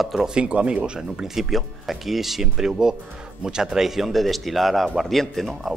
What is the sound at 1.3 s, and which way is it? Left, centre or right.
Speech, centre.